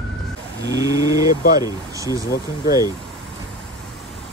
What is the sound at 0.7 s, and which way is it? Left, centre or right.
Speech, centre.